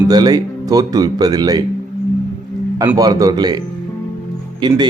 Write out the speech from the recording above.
தோற்றுவிப்பதில்லை. அன்பார்ந்தவர்களே, இன்றைய